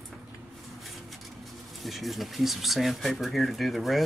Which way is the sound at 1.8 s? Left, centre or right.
Centre.